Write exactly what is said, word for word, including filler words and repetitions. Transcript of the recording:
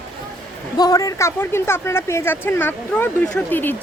বহরের কাপড় কিন্তু আপনারা পেয়ে যাচ্ছেন মাত্র দুইশো তিরিশ।